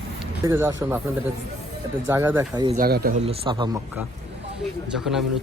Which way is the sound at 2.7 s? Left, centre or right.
Right.